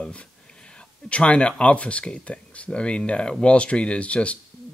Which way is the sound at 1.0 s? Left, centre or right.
Left.